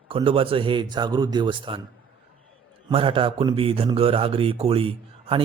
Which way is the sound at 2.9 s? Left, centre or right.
Centre.